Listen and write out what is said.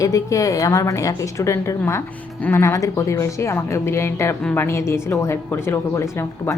এদিকে আমার মানে এক স্টুডেন্টের মা, মানে আমাদের প্রতিবেশী, আমাকে বিরিয়ানিটা বানিয়ে দিয়েছিল, ও হেল্প করেছিল, ওকে বলেছিলাম একটু।